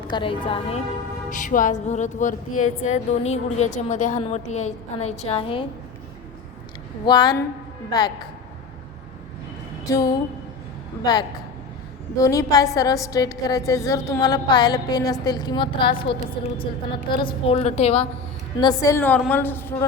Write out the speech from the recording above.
करायचा आहे. श्वास भरत वरती यायचं आहे. दोन्ही गुडघ्याच्या मध्ये हनवटी आणायची आहे. One back, two back. दोन्ही पाय सरळ स्ट्रेट करायचे आहे. जर तुम्हाला पायाला पेन असेल किंवा त्रास होत असेल उचलताना तरच फोल्ड ठेवा. नसेल, नॉर्मल स्टुडंट.